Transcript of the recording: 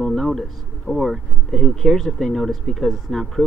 Will notice, or that who cares if they notice because it's not proven.